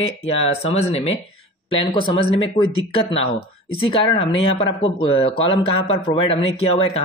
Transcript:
या समझने में, प्लान को समझने में कोई दिक्कत ना हो। इसी कारण हमने यहाँ पर आपको कॉलम कहाँ पर प्रोवाइड हमने किया हुआ है, कहाँ।